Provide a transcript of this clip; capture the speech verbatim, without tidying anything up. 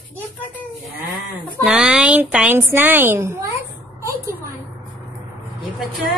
Yan. nine times nine. One eighty-one. Di pa siya.